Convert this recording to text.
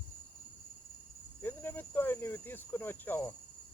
ఎందు నిమిత్తం నీవు తీసుకుని వచ్చావు?